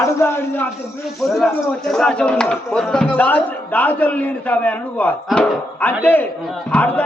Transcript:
పొద్దున వచ్చే దాచలు దాచలు లేని సమయాన్ని పోవాలి. అంటే.